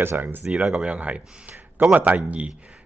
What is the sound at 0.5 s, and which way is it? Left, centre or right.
Speech, centre.